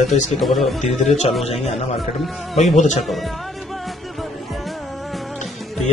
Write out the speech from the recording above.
तो इसके कवर अब धीरे धीरे चालू हो जाएंगे आना मार्केट में। बाकी बहुत अच्छा कवर है। तो ये।